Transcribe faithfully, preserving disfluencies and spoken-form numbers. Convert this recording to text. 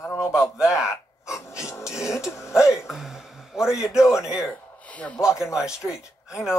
I don't know about that. He did? Hey, what are you doing here? You're blocking my street. I know.